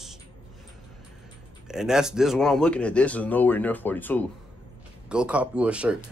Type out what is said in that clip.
And that's this what I'm looking at. This is nowhere near 42. Go cop you a shirt.